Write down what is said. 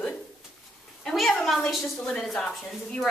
And we have him on leash just to limit his options. If you were